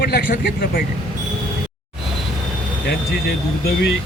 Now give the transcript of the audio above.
पण लक्षात घेतलं पाहिजे. यांची जे दुर्दैवी.